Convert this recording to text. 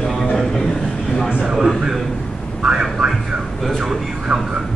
I am Aiko, your new helper.